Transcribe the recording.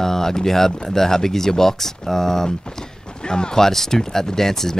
I can do the How Big Is Your Box. I'm quite astute at the dances,